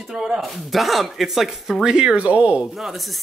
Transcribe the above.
Throw it out. Dom, it's like 3 years old. No, this is